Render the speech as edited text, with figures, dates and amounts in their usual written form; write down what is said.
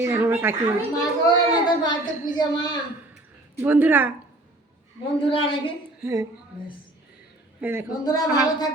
এই দেখো আমার কাকিমা। মা গো, আমাদের বাড়িতে পূজা মা। বন্ধুরা। বন্ধুরা নাকি? হ্যাঁ, এই দেখো। বন্ধুরা ভালো থাকবে।